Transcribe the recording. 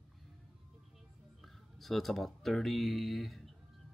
So it's about 30.